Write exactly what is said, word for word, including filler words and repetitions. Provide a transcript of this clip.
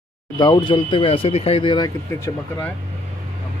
Without जलते हुए ऐसे दिखाई दे रहा है, कितने चमक रहा है। अब।